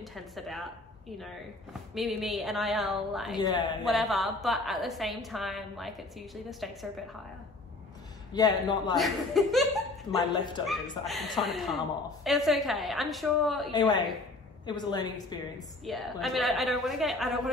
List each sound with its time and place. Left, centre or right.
0.0 s a woman's voice: centre
2.0 s a woman's voice: centre
3.3 s a man's voice: centre
3.8 s a woman's voice: centre
8.3 s a man's voice: centre
8.9 s a woman's voice: centre
10.1 s a man's voice: centre
10.7 s a woman's voice: centre
13.7 s a man's voice: centre
15.8 s a woman's voice: centre